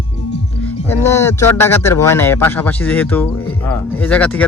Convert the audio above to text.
এমনি চোর ডাকাতের ভয় নাই, পাশাপাশি যেহেতু এই জায়গা থেকে।